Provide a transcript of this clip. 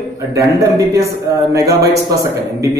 2 Mbps megabytes per second, Mbps.